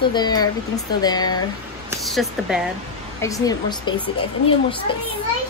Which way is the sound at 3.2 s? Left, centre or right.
Centre.